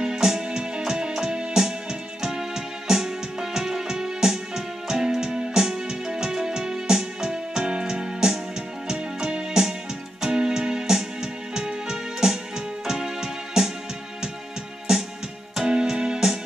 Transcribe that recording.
(no speech)